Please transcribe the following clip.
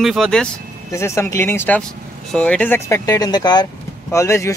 Me for this. This is some cleaning stuffs. So it is expected in the car. Always you.